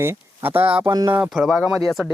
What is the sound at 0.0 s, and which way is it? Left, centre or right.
Speech, right.